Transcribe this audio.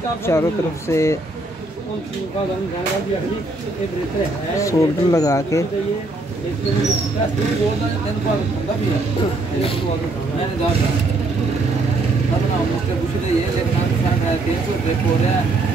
चारों तरफ से सोल्डर लगा के।